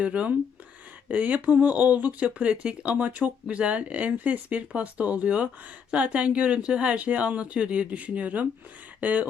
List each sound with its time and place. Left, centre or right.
0.0 s speech: right